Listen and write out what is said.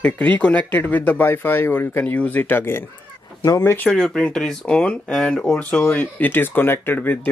reconnect it with the Wi-Fi, or you can use it again. Now make sure your printer is on and also it is connected with